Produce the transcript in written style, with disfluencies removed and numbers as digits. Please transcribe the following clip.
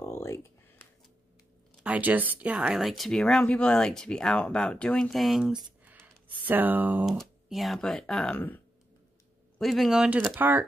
Like, I like to be around people. I like to be out about doing things. So, yeah, but we've been going to the park.